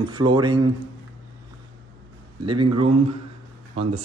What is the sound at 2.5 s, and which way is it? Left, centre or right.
Speech, centre.